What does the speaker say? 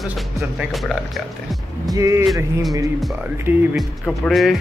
चलते हैं, कपड़े डाल के आते हैं। ये रही मेरी बाल्टी विद कपड़े।